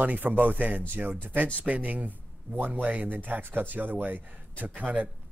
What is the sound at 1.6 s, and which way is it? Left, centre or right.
Speech, right.